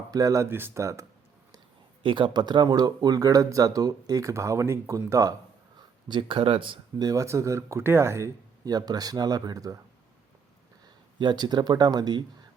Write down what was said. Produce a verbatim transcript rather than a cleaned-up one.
आपल्याला दिसतात. एका पत्रामुळं उलगडत जातो एक भावनिक गुंता, जे खरंच देवाचं घर कुठे आहे या प्रश्नाला भिडतं. या चित्रपटामध्ये.